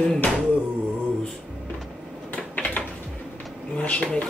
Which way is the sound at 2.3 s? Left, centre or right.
Left.